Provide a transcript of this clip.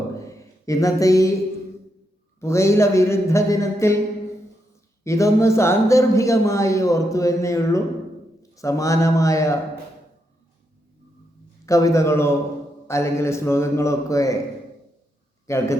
ഇന്നത്തെ ഈ പുകയില വിരുദ്ധ ദിനത്തിൽ ഇതൊന്ന് സാന്ദർഭികമായി ഓർത്തു എന്നേ ഉള്ളൂ. സമാനമായ കവിതകളോ അല്ലെങ്കിൽ ശ്ലോകങ്ങളോ ഒക്കെ കേൾക്കുന്ന.